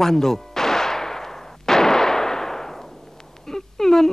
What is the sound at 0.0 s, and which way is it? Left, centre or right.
Artillery fire, centre.